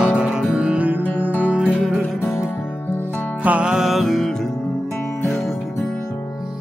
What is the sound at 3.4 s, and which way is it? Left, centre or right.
Music, right.